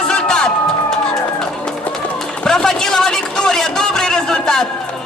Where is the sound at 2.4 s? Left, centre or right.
Left.